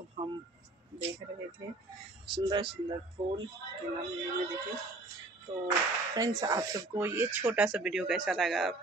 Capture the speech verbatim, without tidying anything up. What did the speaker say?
हम देख रहे थे सुंदर सुंदर फूल केला में देखिए। तो फ्रेंड्स, आप सबको ये छोटा सा वीडियो कैसा लगा?